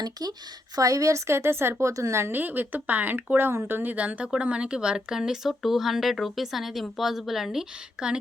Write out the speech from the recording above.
మనకి 5 ఇయర్స్కి అయితే సరిపోతుందండి. విత్ ప్యాంట్ కూడా ఉంటుంది. ఇదంతా కూడా మనకి వర్క్ అండి. సో 200 రూపీస్ అనేది ఇంపాసిబుల్ అండి. కానీ.